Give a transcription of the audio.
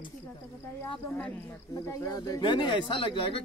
बताइए आप बताइए। नहीं, ऐसा लग जाएगा।